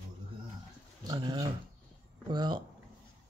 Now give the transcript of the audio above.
Oh, look at that. I know. Well,